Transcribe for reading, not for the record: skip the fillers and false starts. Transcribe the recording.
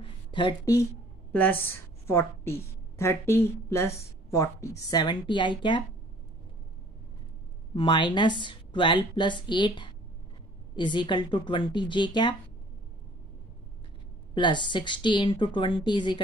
30 plus 40, 30 plus 40, 70 I cap minus 12 plus 8 is equal to 20 j cap plus 60 into 20 is equal.